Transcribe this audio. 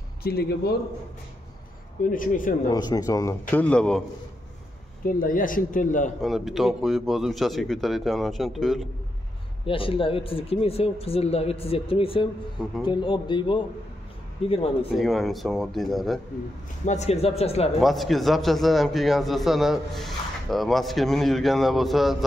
Ikkiligi bor 13 000 so'mdan. 13 000 so'mdan. To'lla bu. To'lla, yashil to'lla. Mana beton qo'yib, hozir uchastka ko'tarayotgani uchun to'l. Yashillar 32 000 so'm, qizillar 37 000 so'm, to'l oddiy bu 20 000 so'm. 20 000 so'm oddiylari. Motosikl zapchaslari. Motosikl zapchastlari ham kelgan bo'lsa, ana motosikl minib yurganlar bo'lsa.